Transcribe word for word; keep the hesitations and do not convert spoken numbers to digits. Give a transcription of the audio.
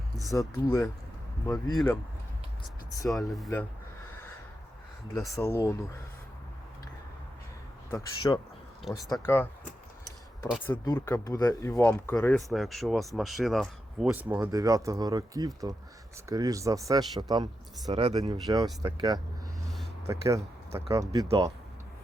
Задули мовілем спеціальним для, для салону. Так що ось така процедурка буде і вам корисна, якщо у вас машина восьмого-дев'ятого років, то скоріш за все, що там всередині вже ось таке, таке, така біда.